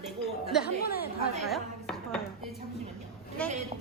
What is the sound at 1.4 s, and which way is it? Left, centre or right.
Chopping, centre.